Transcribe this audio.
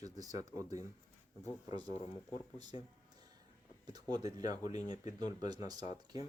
61 в прозорому корпусі. Підходить для гоління під нуль без насадки.